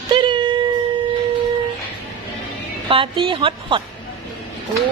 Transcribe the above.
ปาร์ตี้ฮอตพอต โอ้